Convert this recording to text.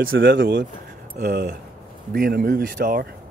That's another one. Being a movie star.